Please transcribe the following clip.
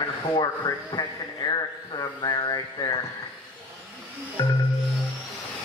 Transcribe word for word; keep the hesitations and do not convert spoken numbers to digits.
Four, Chris catching Erickson there, right there.